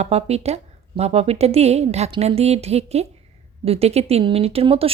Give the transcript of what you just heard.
ভাপা পিঠা দিয়ে ঢাকনা দিয়ে ঢেকে 2 থেকে 3 মিনিটের মতো।